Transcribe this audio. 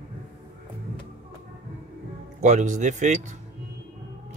Códigos de defeito.